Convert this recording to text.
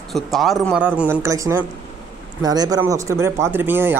So தாறுமாறாக இருக்கும் கன் collection. நிறைய பேர் நம்ம சப்ஸ்கிரைபரே பார்த்துருப்பீங்க.